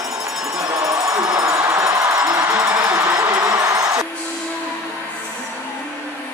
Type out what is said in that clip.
我们看到4道已经开始。